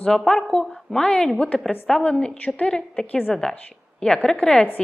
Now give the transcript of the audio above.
Зоопарку мають бути представлені чотири такі задачі, як рекреаційна,